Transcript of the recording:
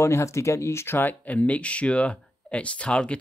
To have to get each track and make sure it's targeted.